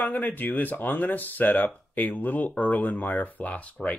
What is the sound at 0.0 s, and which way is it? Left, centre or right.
Speech, left.